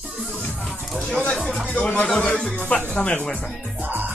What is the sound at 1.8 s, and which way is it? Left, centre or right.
Speech, left.